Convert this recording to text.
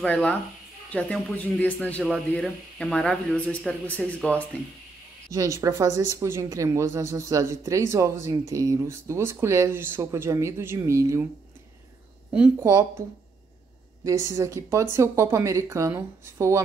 Vai lá, já tem um pudim desse na geladeira, é maravilhoso, eu espero que vocês gostem. Gente, para fazer esse pudim cremoso, nós vamos precisar de 3 ovos inteiros, 2 colheres de sopa de amido de milho, um copo desses aqui, pode ser o copo americano, se for o